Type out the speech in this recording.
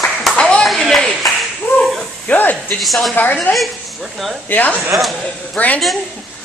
How are you, Nate? Good. Did you sell a car today? Working on it. Yeah? Brandon?